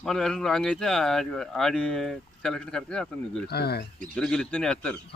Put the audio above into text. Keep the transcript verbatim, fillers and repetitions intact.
మన version wrong అయితే ఆడి ఆడి selection correct అతను గెలుస్తాడు. ఇద్దరు గెలుస్తూనే వేస్తారు.